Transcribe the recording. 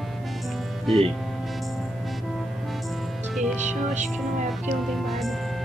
E aí? Queixo, acho que não é porque não tem barba.